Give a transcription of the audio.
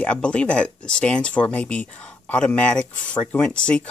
I believe that stands for maybe automatic frequency.